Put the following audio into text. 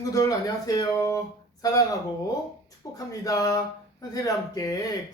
친구들 안녕하세요. 사랑하고 축복합니다. 선생님과 함께.